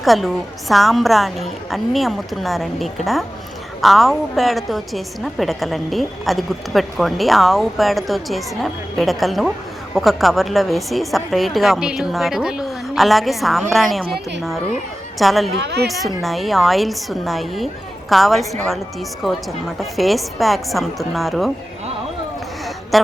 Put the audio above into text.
పిడకలు, సాంబ్రాణి అన్నీ అమ్ముతున్నారండి ఇక్కడ. ఆవు పేడతో చేసిన పిడకలండి, అది గుర్తుపెట్టుకోండి. ఆవు పేడతో చేసిన పిడకలను ఒక కవర్లో వేసి సపరేట్గా అమ్ముతున్నారు. అలాగే సాంబ్రాణి అమ్ముతున్నారు. చాలా లిక్విడ్స్ ఉన్నాయి, ఆయిల్స్ ఉన్నాయి. కావాల్సిన వాళ్ళు తీసుకోవచ్చు అనమాట. ఫేస్ ప్యాక్స్ అమ్ముతున్నారు.